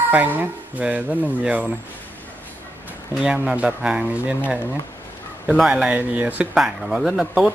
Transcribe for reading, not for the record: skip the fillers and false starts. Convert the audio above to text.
Phanh nhé, về rất là nhiều này. Anh em nào đặt hàng thì liên hệ nhé. Cái loại này thì sức tải của nó rất là tốt.